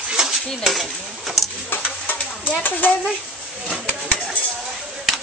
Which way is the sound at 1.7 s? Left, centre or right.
Left.